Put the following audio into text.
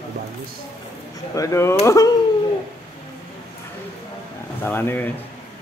Bagus. Waduh. Nah, salah nih wes.